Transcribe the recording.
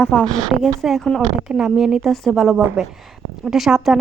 ফুটে গেছে, এখন ওটাকে নামিয়ে নিতেছে ভালোভাবে। এটা সাবধানে।